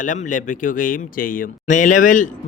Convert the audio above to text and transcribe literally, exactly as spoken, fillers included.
ലഭിക്കുകയും ചെയ്യും. നിലവിൽ.